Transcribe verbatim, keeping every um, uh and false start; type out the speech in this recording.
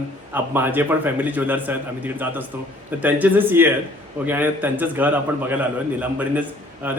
आप- माझे पण फॅमिली ज्वेलर्स आहेत, आम्ही तिकडे जात असतो. तर त्यांचे जे सी ए आहेत, ओके, आणि त्यांचंच घर आपण बघायला आलो आहे. निलांबरीनेच.